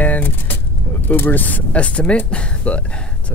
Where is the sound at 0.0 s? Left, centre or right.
Left.